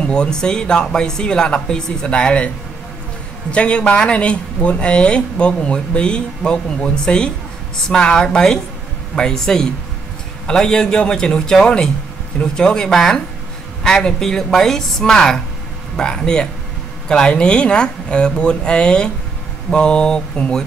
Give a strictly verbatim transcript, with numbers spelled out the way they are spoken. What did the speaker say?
ប្រាំបួន C ដក បី C វាឡើងដប់ពីរ C ដដែលទេ។ អញ្ចឹងយើងបានហើយនេះ បួន A បូកប្រាំមួយ B បូកប្រាំបួន C ស្មើឲ្យបី បី C។ ឥឡូវយើងយកមកជំនួសចូលនេះ ជំនួសចូលគេបាន F នៃពីរលើបីស្មើ បាទ នេះកន្លែងនេះណា បួន A បូកប្រាំមួយ។